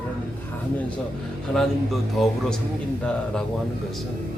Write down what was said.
다 하면서 하나님도 더불어 섬긴다라고 하는 것은.